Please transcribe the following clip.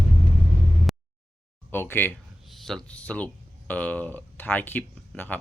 โอเคสรุป ท้ายคลิปนะครับ